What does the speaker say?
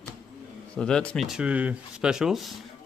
So that's me two specials.